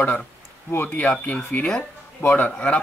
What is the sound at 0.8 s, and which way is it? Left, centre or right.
A man's voice, left.